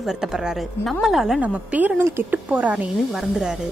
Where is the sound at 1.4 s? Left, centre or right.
Right.